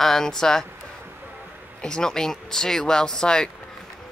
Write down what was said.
And he's not been too well, so.